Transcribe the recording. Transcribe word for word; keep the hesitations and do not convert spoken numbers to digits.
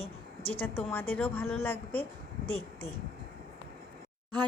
যেটা তোমাদেরও ভালো লাগবে দেখতে।